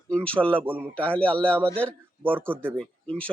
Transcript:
ইনশাল্লাহ বলবো, তাহলে আল্লাহ আমাদের বরকত দেবে।